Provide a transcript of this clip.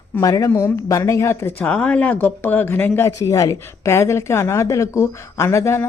మరణయాత్ర చాలా గొప్పగా ఘనంగా చేయాలి. పేదలకి అనాథలకు అన్నదాన.